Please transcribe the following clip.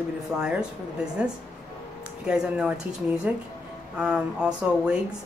Flyers for the business. If you guys don't know, I teach music. Also wigs.